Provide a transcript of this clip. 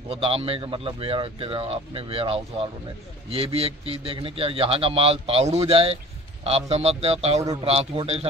गोदाम में, मतलब अपने वेयर हाउस वालों ने ये भी एक चीज़ देखने की, यहाँ का माल तावड़ू जाए, आप समझते हो तावड़ू ट्रांसपोर्टेशन।